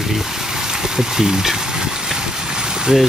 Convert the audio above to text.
Fatigued. There's